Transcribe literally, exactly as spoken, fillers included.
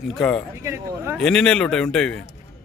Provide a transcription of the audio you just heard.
ఇంకా ఎన్ని నెలలు ఉంటాయి ఉంటాయి ఇవి?